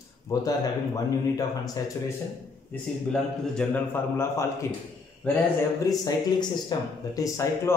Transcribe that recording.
Both are having one unit of unsaturation. This is belong to the general formula of alkene. Whereas every cyclic system, that is cyclo.